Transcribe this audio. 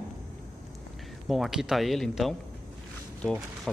Bom, aqui tá ele então. Tô